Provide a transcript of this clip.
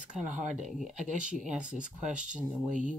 It's kind of hard to, I guess you answer this question the way you